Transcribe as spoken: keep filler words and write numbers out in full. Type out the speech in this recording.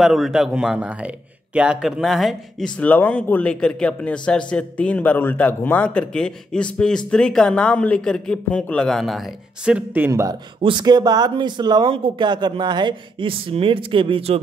बार उल्टा घुमाना है। क्या करना है, इस लवंग को लेकर के अपने सर से तीन बार उल्टा घुमा करके इस पे स्त्री का नाम लेकर के फूंक लगाना है, सिर्फ तीन बार। उसके बाद में इस लवंग को क्या करना है, इस मिर्च के बीचों।